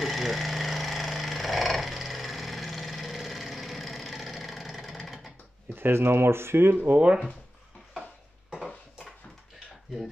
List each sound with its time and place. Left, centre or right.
0.0 s a sound: centre
5.8 s speech: right
6.7 s speech: right